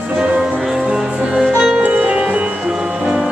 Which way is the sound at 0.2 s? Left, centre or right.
Centre.